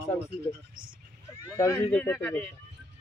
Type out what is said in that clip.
Subsidy কত?